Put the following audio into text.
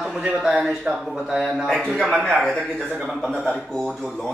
तो मुझे बताया ना स्टाफ को बताया ना। एक्चुअली क्या मन में आ गया था कि जैसे कि अपन 15 तारीख को जो लॉन्च।